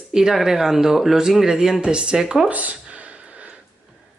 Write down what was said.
Ir agregando los ingredientes secos.